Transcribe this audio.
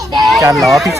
จารย์หลอพิ